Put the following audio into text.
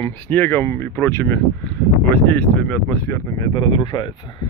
Снегом и прочими воздействиями атмосферными это разрушается.